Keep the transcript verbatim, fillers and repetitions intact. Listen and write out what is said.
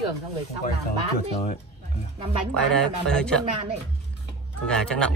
Trường xong rồi sau làm bán đấy. Làm bánh. Quay đây, quay hơi chậm. Con gà chắc nặng.